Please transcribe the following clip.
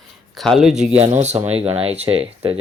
ખાલી જગ્યાનો સમય ગણાય છે. તો.